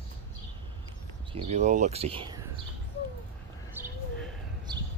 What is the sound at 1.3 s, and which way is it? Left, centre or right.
Speech, right.